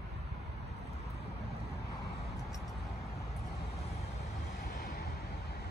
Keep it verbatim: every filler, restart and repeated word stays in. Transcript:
(no speech)